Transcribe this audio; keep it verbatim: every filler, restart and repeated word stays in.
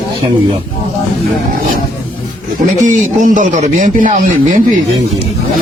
সেনগ্রাম। উনি কি কোন দল করে, বিএনপি না আওয়ামী লীগ? বিএনপি। বিএনপি।